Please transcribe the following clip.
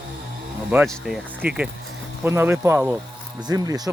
Ну, бачите, як скільки поналипало в землі, що.